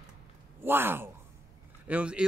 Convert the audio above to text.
Wow. And it was